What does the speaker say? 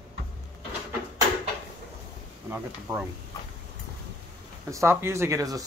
And I'll get the broom. And stop using it as a